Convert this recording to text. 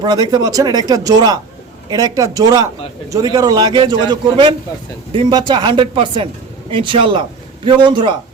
আপনারা দেখতে পাচ্ছেন এটা একটা জোড়া, এটা একটা জোড়া। যদি কারো লাগে যোগাযোগ করবেন। ডিম বাচ্চা 100% ইনশাআল্লাহ। প্রিয় বন্ধুরা।